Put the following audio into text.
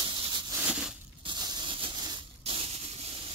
(no speech)